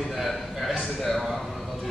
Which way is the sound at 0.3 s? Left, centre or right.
Centre.